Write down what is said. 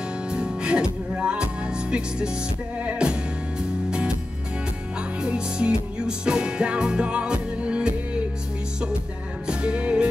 And your eyes fixed to stare. I hate seeing you so down, darling, it makes me so damn scared.